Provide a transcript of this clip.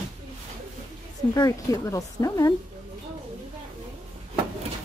Some very cute little snowmen.